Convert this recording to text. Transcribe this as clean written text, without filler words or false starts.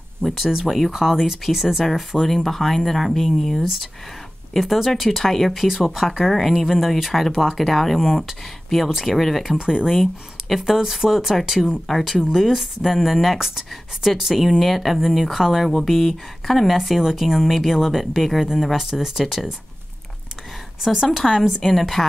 which is what you call these pieces that are floating behind that aren't being used. If those are too tight, your piece will pucker, and even though you try to block it out, it won't be able to get rid of it completely. If those floats are too loose, then the next stitch that you knit of the new color will be kind of messy looking and maybe a little bit bigger than the rest of the stitches. So sometimes in a pattern,